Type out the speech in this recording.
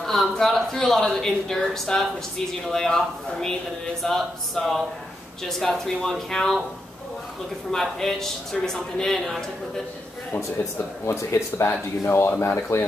Threw a lot of the in the dirt stuff, which is easier to lay off for me than it is up. So just got a 3-1 count, looking for my pitch, threw me something in, and I took with it. Once it hits the bat, do you know automatically?